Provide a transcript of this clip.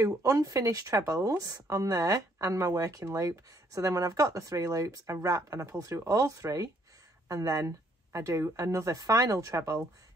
Two unfinished trebles on there and my working loop. So then when I've got the three loops, I wrap and I pull through all three, and then I do another final treble.